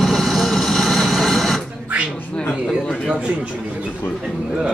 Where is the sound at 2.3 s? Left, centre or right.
Centre.